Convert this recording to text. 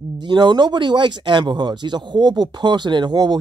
You know, nobody likes Amber Heard. She's a horrible person and a horrible